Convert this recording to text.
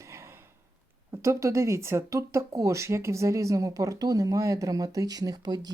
Тобто, дивіться, тут також, як і в Залізному порту, немає драматичних подій.